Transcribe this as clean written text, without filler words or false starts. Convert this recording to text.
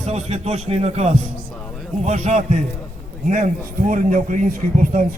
Святочний наказ уважати днем створення Української повстанської.